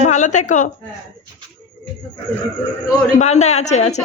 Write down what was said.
ভালো থেকো। বারান্দায় আছে আছে।